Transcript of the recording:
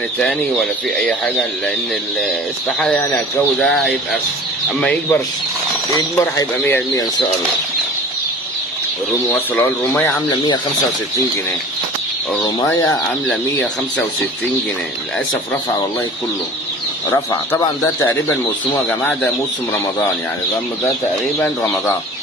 تاني ولا في اي حاجة، لأن استحالة يعني الجو ده هيبقى اما يكبر هيبقى 100% ان شاء الله. الرومي وصل اهو، الرومية عامله 165 جنيه، الرومية عامله 165 جنيه. للأسف رفع والله كله رفع. طبعا ده تقريبا موسمه يا جماعة، ده موسم رمضان يعني، ده تقريبا رمضان.